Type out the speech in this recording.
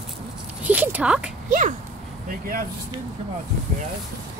He can talk? Yeah. Hey, Gabs, this didn't come out too bad.